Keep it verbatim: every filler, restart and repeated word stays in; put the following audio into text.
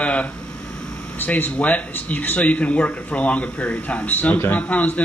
Uh, stays wet, so you can work it for a longer period of time. Some Okay. compounds don't.